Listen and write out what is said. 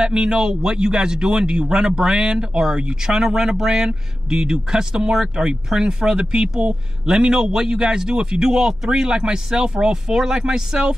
Let me know what you guys are doing. Do you run a brand, or are you trying to run a brand? Do you do custom work? Are you printing for other people? Let me know what you guys do. If you do all three like myself, or all four like myself.